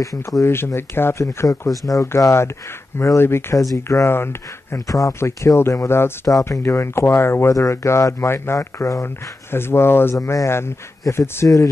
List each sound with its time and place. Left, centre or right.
0.0 s speech: left
4.8 s speech: left
10.1 s speech: left